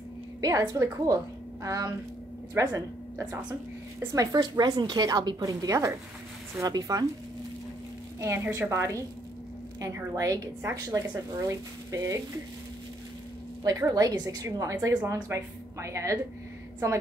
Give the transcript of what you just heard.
But yeah, that's really cool. It's resin. That's awesome. This is my first resin kit I'll be putting together, so that'll be fun. And here's her body and her leg. It's actually, like I said, really big. Like, her leg is extremely long. It's like as long as my head. So I'm like,